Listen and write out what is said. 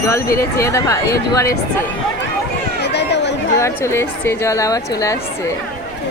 জল বেড়েছে, এটা এ জোয়ার এসছে, জোয়ার চলে এসছে, জল আবার চলে আসছে।